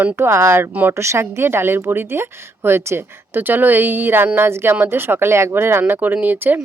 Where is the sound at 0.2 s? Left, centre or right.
Right.